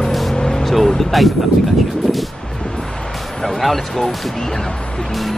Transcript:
So, doon tayo sa practical syempre. So, now let's go to the